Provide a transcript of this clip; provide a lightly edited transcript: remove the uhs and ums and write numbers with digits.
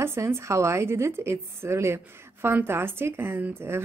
Lessons, how I did it. It's really fantastic and